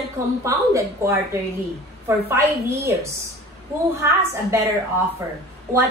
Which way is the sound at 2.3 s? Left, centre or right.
Centre.